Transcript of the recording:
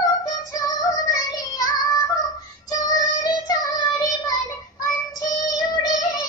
छो बलिया हो, चोरी चोरी मन पंछी उड़े।